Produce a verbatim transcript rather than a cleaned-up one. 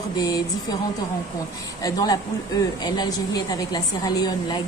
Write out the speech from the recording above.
Des différentes rencontres. Dans la poule E, l'Algérie est avec la Sierra Leone, la